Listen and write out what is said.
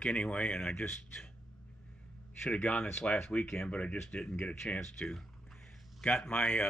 Anyway, and I just should have gone this last weekend, but I just didn't get a chance to. Got my